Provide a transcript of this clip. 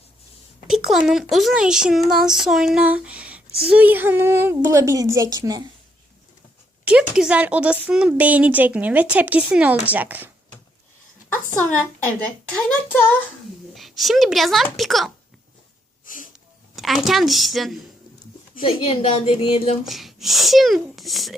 Piko Hanım uzun arayışından sonra Zoe Hanım'ı bulabilecek mi? Güzel odasını beğenecek mi ve tepkisi ne olacak? Az sonra evde kaynakta. Şimdi birazdan Piko... Erken düştün. Yeniden deneyelim. Şimdi.